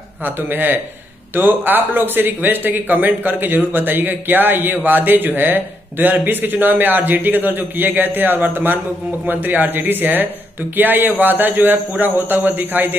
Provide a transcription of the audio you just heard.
हाथों में है। तो आप लोग से रिक्वेस्ट है कि कमेंट करके जरूर बताइएगा क्या ये वादे जो है 2020 के चुनाव में आरजेडी के द्वारा जो किए गए थे और वर्तमान में मुख्यमंत्री आरजेडी से हैं, तो क्या ये वादा जो है पूरा होता हुआ दिखाई दे।